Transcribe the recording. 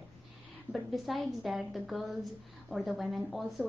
But besides that, the girls or the women also